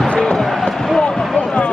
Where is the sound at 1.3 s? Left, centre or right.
Left.